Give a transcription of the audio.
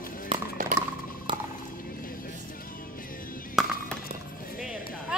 Merda!